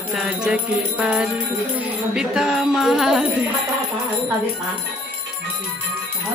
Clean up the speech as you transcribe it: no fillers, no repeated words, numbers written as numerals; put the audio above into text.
जकी पार्वती पिता महादेव।